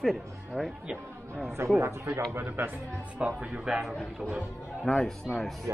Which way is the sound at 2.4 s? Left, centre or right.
Right.